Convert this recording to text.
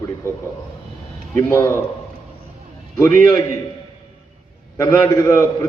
ಕೊಡಿ ಪಾಪ. ನಿಮ್ಮ ಧ್ವನಿಯಾಗಿ ಕರ್ನಾಟಕದ.